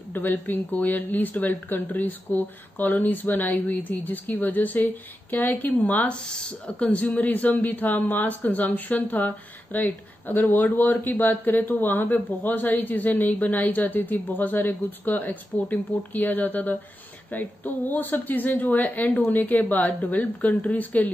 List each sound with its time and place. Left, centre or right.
0.1 s speech: left
6.2 s speech: centre